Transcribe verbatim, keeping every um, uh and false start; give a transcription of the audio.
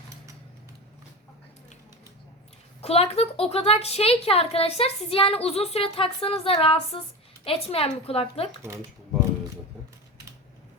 Kulaklık o kadar şey ki arkadaşlar, siz yani uzun süre taksanız da rahatsız etmeyen bir kulaklık. Şu an çok bağırıyor zaten.